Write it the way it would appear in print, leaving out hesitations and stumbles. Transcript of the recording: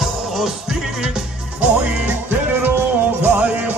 Osti, моите другари.